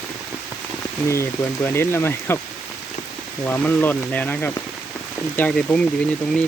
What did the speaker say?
นี่เพื่อนๆเห็นแล้วไหมครับ หัวมันหล่นแล้วนะครับ จากที่ผมยืนอยู่ตรงนี้